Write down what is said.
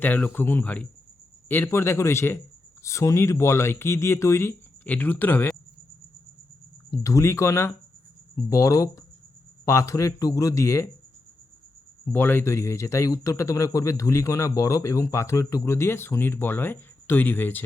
13 লক্ষ গুণ ভারী। এরপর দেখো রয়েছে শনির বলয় কী দিয়ে তৈরি? এটির উত্তর হবে ধূলিকণা, বরফ, পাথরের টুকরো দিয়ে বলয় তৈরি হয়েছে। তাই উত্তরটা তোমরা করবে ধূলিকণা, বরফ এবং পাথরের টুকরো দিয়ে শনির বলয় তৈরি হয়েছে।